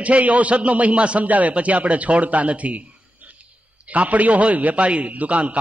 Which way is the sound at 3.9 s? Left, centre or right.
Right.